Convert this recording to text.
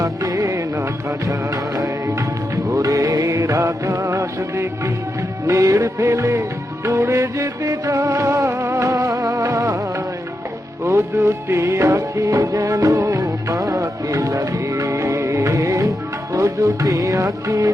থাকে না খাঁচায়। ভোরের আকাশ দেখি নীড় ফেলে উড়ে যেতে চায়। ও দুটি আখি যেন পাখি লাগে, ও দুটি আখি।